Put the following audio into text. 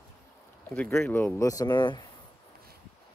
He's a great little listener.